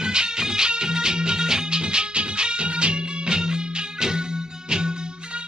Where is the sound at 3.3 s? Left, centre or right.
Right.